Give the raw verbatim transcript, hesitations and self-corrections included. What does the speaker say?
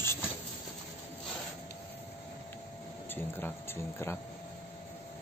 Jingkrak jingkrak.